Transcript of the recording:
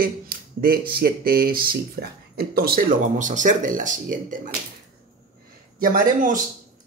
De 7 cifras. Entonces lo vamos a hacer de la siguiente manera. Llamaremos